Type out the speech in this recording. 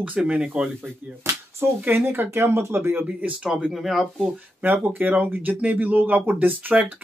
से मैंने क्वालिफाई किया। सो कहने का क्या मतलब है अभी इस टॉपिक में, मैं आपको कह रहा हूं कि जितने भी लोग आपको डिस्ट्रैक्ट।